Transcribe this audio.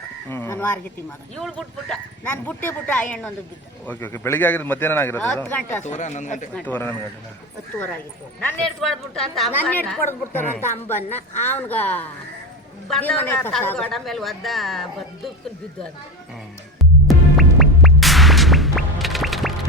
ನಾನು ವಾರಗಿತ್ತಿ ಮಗ. ಇವಳು ಬಿಟ್ಬಿಟ್ಟ. ನಾನು ಬುಟ್ಟಿ ಬುಟ್ಟ ಆ ಹೆಣ್ಣೊಂದು ಬಿದ್ದ. ಓಕೆ ಓಕೆ ಬೆಳಿಗ್ಗೆ ಆಗಿರೋದು, ಮಧ್ಯಾಹ್ನ ಆಗಿರೋದು? 10 ಗಂಟೆ ಸರ್. 10:30 11 ಗಂಟೆ. 10:30 11 ಗಂಟೆನಾ? 10:30 ಆಗಿತ್ತು. ನನ್ನ ಹಿಡ್ದು ಹೊಡೆದ್ಬಿಟ್ಟ ಅಂತ. ನನ್ನ ಹಿಡ್ದು ಕೊಡ್ದು ಬಿಡ್ತಾರಂತ ಅಂಬನ್ನ ಅವನ್ಗ. ಬಂದವಾಗ ತಳಗ ಒಡ ಮೇಲೆ ಒದ್ದ ಬದ್ದು ಬಿದ್ದು ಅದು.